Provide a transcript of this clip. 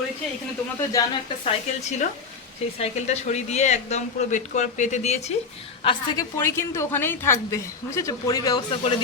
করেছি। এখানে তোমরা তো জানো একটা সাইকেল ছিল, সেই সাইকেলটা সরিয়ে দিয়ে একদম পুরো বেড কভার পেতে দিয়েছি। আজ থেকে পরি কিন্তু ওখানেই থাকবে, বুঝেছো? পরির ব্যবস্থা করে।